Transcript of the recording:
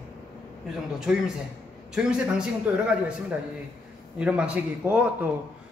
이 정도 조임새. 조임새 방식은 또 여러 가지가 있습니다. 이런 방식이 있고 또.